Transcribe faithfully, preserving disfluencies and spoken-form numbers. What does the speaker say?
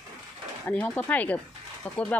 อันนี้ของป้าไผ่กับปรากฏว่า